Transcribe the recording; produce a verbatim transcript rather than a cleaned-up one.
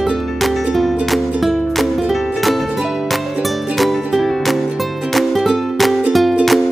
(no speech)